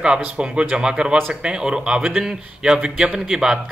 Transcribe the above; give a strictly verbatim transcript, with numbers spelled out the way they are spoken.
आप इस फॉर्म को जमा करवा सकते हैं। और आवेदन या विज्ञापन की बात।